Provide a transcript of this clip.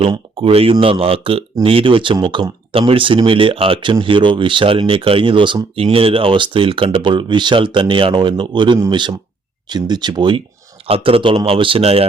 കുഴയുന്ന നാക്ക്, നീരുവച്ച മുഖം. തമിഴ് സിനിമയിലെ ആക്ഷൻ ഹീറോ വിശാലിനെ കഴിഞ്ഞ ദിവസം ഇങ്ങനൊരു അവസ്ഥയിൽ കണ്ടപ്പോൾ വിശാൽ തന്നെയാണോ എന്ന് ഒരു നിമിഷം ചിന്തിച്ചു പോയി. അത്രത്തോളം അവശനായ.